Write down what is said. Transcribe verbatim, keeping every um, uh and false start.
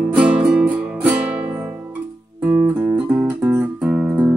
(no speech)